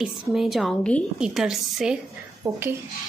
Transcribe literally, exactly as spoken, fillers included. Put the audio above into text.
इसमें जाऊंगी इधर से, ओके।